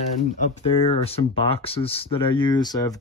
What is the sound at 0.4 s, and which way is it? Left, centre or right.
Speech, centre.